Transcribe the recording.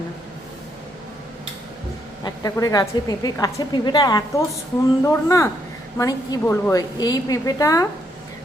একটা করে গাছে পেঁপে, গাছে পেঁপেটা এত সুন্দর না, মানে কি বলবো, এই পেঁপেটা।